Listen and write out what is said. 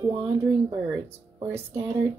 Wandering birds or scattered.